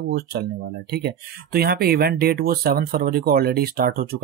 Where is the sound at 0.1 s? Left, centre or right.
Right.